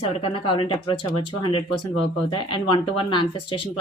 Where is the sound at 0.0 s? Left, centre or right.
Centre.